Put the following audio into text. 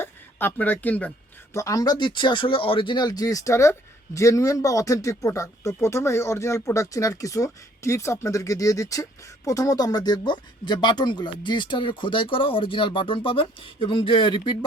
আপনারা কিনবেন। তো আমরা দিচ্ছি আসলে অরিজিনাল জি স্টারের জেনুইন বা অথেন্টিক প্রোডাক্ট। তো প্রথমে এই অরিজিনাল প্রোডাক্ট চেনার কিছু টিপস আপনাদেরকে দিয়ে দিচ্ছি। প্রথমত আমরা দেখব যে বাটনগুলো জি স্টারের খোদাই করা অরিজিনাল বাটন পাবেন এবং যে রিপিট।